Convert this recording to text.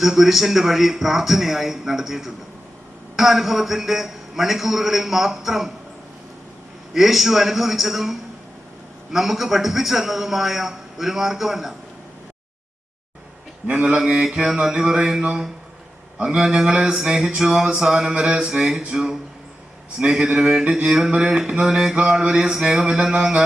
കുരിശിന്റെ വഴി പ്രാർത്ഥനയായി നടത്തിയിട്ടുണ്ട്. അനുഭവത്തിന്റെ മണിക്കൂറുകളിൽ മാത്രം യേശു അനുഭവിച്ചതും നമുക്ക് പഠിപ്പിച്ചു തന്നതുമായ ഒരു മാർഗമല്ല. ഞങ്ങൾ അങ്ങേക്ക് നന്ദി പറയുന്നു. അങ്ങ് ഞങ്ങളെ സ്നേഹിച്ചു, അവസാനം വരെ സ്നേഹിച്ചു. സ്നേഹത്തിന് വേണ്ടി ജീവൻ ബലിയഴിക്കുന്നതിനേക്കാൾ വലിയ സ്നേഹമില്ലെന്ന് അങ്ങ്.